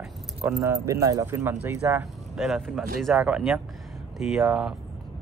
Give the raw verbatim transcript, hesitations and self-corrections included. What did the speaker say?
Còn bên này là phiên bản dây da, đây là phiên bản dây da các bạn nhé. Thì uh,